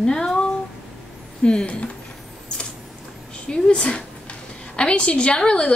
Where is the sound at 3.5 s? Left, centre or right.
Left.